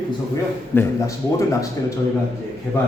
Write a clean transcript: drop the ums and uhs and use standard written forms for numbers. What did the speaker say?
부서고요. 네. 모든 낚싯대를 저희가 이제 개발.